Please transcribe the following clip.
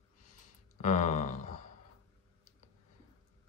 うん。